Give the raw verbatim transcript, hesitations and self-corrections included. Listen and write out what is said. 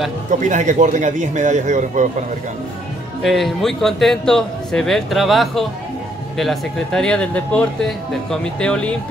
¿Qué opinas de que Ecuador tenga diez medallas de oro en Juegos Panamericanos? Eh, muy contento, se ve el trabajo de la Secretaría del Deporte, del Comité Olímpico.